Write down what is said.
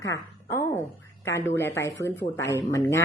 ค่ะ โอ้การดูแลไตฟื้นฟูไตมันง่าย